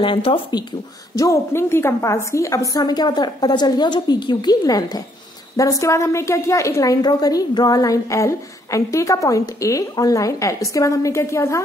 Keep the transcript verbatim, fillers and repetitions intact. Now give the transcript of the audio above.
Length of P Q. जो opening थी compass की, अब उससे हमें क्या पता, पता चल गया जो पी क्यू की लेंथ है। Then उसके बाद हमने क्या किया, एक लाइन ड्रॉ करी, draw line L and take a point A on line L. उसके बाद हमने क्या किया था?